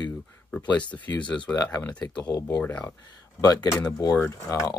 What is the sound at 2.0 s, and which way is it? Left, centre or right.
Speech, left.